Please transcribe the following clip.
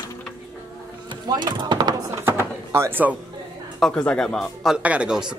Why you following so slow? All right, so, oh, because I got my, I got to go. So.